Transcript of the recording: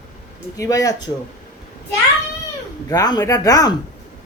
তুমি কি বাজাচ্ছ? ড্রাম। এটা ড্রাম।